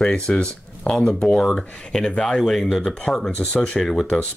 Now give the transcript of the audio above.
Spaces on the board and evaluating the departments associated with those.